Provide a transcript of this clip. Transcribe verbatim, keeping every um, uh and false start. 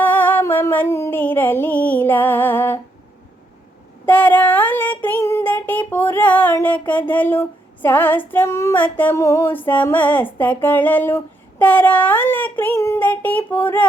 రామ మందిర లీలా. తరాల క్రిందటి పురాణ కథలు, శాస్త్రం మతము సమస్త కళలు, తరాల క్రిందటి పురా.